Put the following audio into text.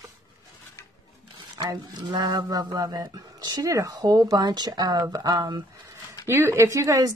I love, love, love it. She did a whole bunch of, if you guys